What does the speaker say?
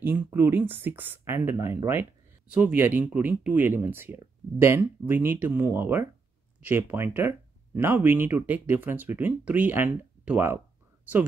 Including 6 and 9, right? So we are including two elements here. Then we need to move our j pointer. Now we need to take difference between 3 and 12. So